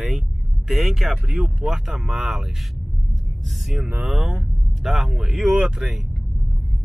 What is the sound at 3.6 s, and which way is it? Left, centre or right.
Speech, centre.